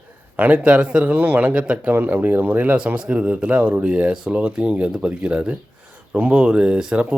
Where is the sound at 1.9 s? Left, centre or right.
Right.